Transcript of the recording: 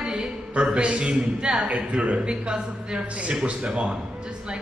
Për besimin e tyre, because of their faith. Sikur Stefani. Just like